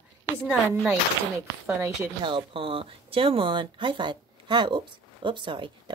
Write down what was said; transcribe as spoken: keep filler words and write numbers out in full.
It's not nice to make fun. I should help, huh? Come on. High five. Hi. Oops. Oops, sorry.